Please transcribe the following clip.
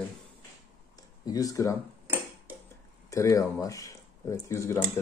100 gram tereyağım var. Evet, 100 gram.